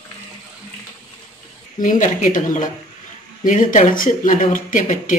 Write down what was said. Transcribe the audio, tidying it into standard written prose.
മീൻ പിറക്കിയിട്ട് നമ്മൾ ഇത് തിളച്ച് നല്ല വൃത്തിയെ പറ്റി.